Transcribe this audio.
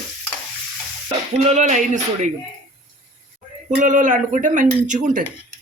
పుల్లలో అయింది చూడు. ఇక పుల్లలో వండుకుంటే మంచిగా ఉంటుంది.